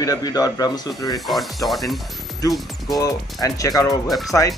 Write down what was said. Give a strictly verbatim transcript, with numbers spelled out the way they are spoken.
w dot brahmasutra records dot in. Do go and check out our website.